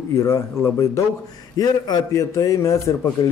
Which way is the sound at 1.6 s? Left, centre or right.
Left.